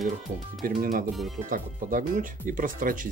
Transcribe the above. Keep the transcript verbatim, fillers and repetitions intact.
Вверху. Теперь мне надо будет вот так вот подогнуть и прострочить.